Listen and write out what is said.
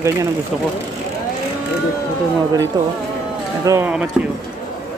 Ganyan ang gusto ko. Ito yung mga ganito oh. Ito mga kamachi oh.